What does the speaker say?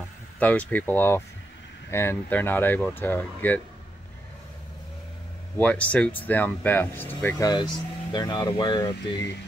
Throws people off and they're not able to get what suits them best because they're not aware of the